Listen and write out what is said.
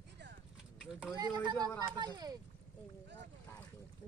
ওই।